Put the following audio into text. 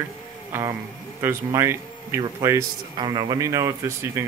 Those might be replaced. I don't know. Let me know if this you think.